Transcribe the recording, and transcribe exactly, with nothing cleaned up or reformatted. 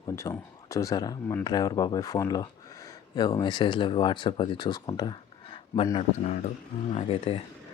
కొంచెం చూసారా, మన డ్రైవర్ బాబాయ్ ఫోన్లో ఏవో మెసేజ్లు అవి వాట్సాప్ అది చూసుకుంటా బండి నడుపుతున్నాడు. నాకైతే.